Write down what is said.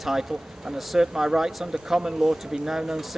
Title and assert my rights under common law to be known.